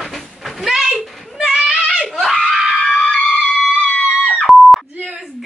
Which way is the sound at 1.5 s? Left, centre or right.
Centre.